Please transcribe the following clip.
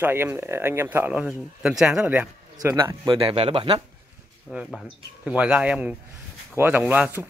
Cho anh em thợ nó tân trang rất là đẹp, sơn lại bởi để về nó bẩn lắm. Bẩn. Thì ngoài ra em có dòng loa sub.